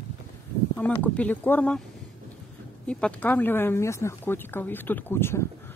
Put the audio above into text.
А мы купили корма и подкармливаем местных котиков. Их тут куча.